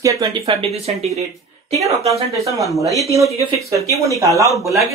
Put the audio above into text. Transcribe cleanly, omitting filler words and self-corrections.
किया 25 degree centigrade, ठीक है ना, कंसंट्रेशन 1 मोलर, ये तीनों चीजें फिक्स करके वो निकाला और बोला कि।